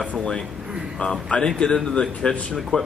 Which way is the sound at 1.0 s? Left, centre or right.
Left.